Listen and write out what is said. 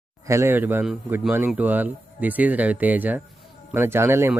Hello everyone, good morning to all. This is Raviteja. మన ఛానల్ని.